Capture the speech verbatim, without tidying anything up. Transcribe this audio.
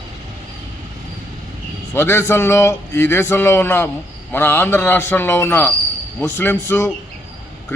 స్వదేశంలో, ఈ దేశంలో ఉన్న, మన ఆంధ్ర రాష్ట్రంలో ఉన్న ముస్లిమ్స్.